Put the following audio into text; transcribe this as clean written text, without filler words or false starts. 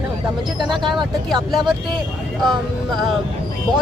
होता. म्हणजे त्यांना काय वाटतं की आपल्यावर ते.